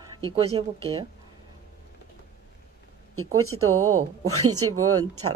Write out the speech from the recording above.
잎꽂이 해볼게요. 잎꽂이도 우리 집은 잘